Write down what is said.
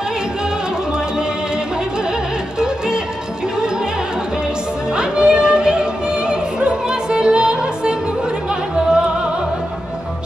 Mai domoale, mai bătute, lumea veș. Anii amintiri frumoase lasă în urma lor.